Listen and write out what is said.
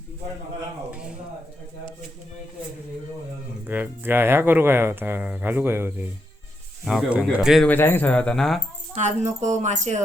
ह्या करू काय होता, घालू काय होते? ते तुका चायनीज होता ना. आज नको मासे.